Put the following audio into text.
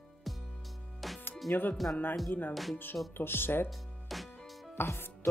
Νιώθω την ανάγκη να δείξω το set. Αυτό.